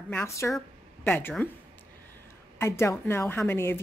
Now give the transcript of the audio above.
Master bedroom. I don't know how many of